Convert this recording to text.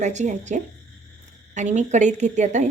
घ्यायची आहे आणि मी कढईत घेते आता.